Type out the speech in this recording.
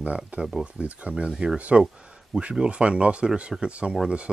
That both leads come in here. So we should be able to find an oscillator circuit somewhere in this.